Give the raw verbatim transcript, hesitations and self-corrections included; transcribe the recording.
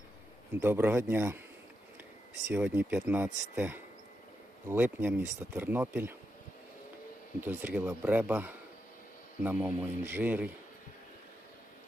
Доброго дня! Сьогодні п'ятнадцяте липня, місто Тернопіль. Дозріла бреба на моєму інжирі.